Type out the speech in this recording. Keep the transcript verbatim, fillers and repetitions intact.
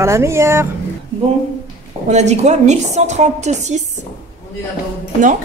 La meilleure. Bon, on a dit quoi? mille cent trente-six? On est là-bas. Non?